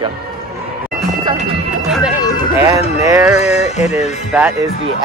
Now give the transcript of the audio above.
And there it is. That is the